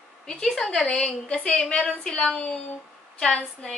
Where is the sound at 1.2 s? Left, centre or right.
Left.